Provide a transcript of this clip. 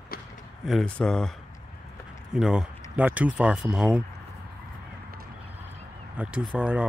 And it's, you know, not too far from home. Not too far at all.